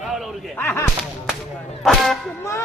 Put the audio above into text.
அவருக்கு. ஆஹா. அம்மா.